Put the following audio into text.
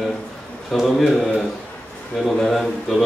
עכשיו אמיר, יהיה לו נעליים גדולות.